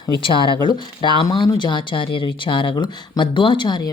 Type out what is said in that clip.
ವಿಚಾರಗಳು, ರಾಮಾನುಜಾಚಾರ್ಯರ ವಿಚಾರಗಳು, ಮಧ್ವಾಚಾರ್ಯ.